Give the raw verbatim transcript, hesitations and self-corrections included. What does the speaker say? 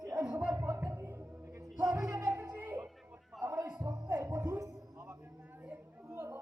জ্ঞান হবার পর থেকে আমি যে দেখেছি আমার ওই সত্যের প্রতি।